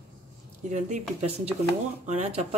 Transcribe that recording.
இது வந்து இப்படி பிசைஞ்சுக்கணும். ஆனால் சப்பாத்தி.